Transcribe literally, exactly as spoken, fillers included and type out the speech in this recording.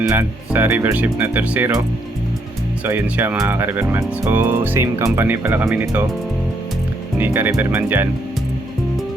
Sa river ship na Tercero. So ayun siya, mga ka-Riverman. So same company pala kami nito ni ka-Riverman dyan.